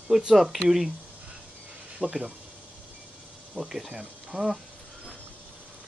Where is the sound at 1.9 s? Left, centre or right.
Right.